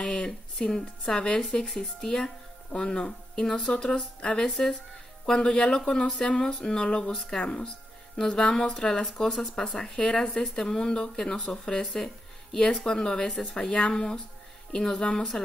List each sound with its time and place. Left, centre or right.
0.0 s speech: centre
9.0 s speech: centre
9.8 s speech: left